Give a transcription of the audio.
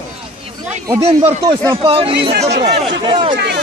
Один Бартось напав і забрав.